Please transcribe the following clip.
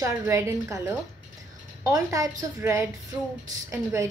Are red in color. All types of red fruits and vegetables.